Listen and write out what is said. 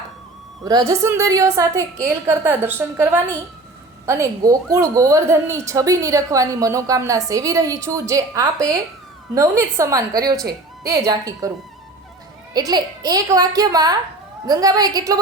વ્રજસુંદરીઓ સાથે કેલ કરતા દર્શન કરવાની અને ગોકુળ ગોવર્ધનની છબી નિરખવાની મનોકામના સેવી રહી છું, જે આપે નવનીત સમાન કર્યો છે તે ઝાંખી કરું. એટલે એક વાક્યમાં ગંગાબાઈ કેટલો